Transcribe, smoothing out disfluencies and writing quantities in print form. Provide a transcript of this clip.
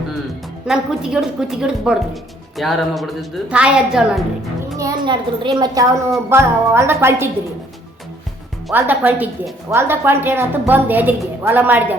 ನನ್ನ ಕುತ್ತಿಗೆ ಹಿಡಿದು ಕುತ್ತಿಗೆ ಹಿಡಿದು ಬಡ್ದ್ರಿ. ಯಾರಮ್ಮ ಬಡ್ದಿದ್ದು? ತಾಯಿ ಅಜ್ಜ ನನ್ರಿ. ಇನ್ನೇನು ನಡೆದ್ರಿ? ಮತ್ತೆ ಅವನು ಹೊಲ್ದಾಗ ಹೊಂಟಿದ್ರಿ, ಹೊಲ್ದಾಗ ಹೊಂಟಿದ್ದೆ. ಹೊಲ್ದಾಗ ಹೊಂಟ್ರಿ ಏನಾಯ್ತು, ಬಂದು ಎದುರಿಗೆ ಹೊಲ ಮಾಡಿದೆ.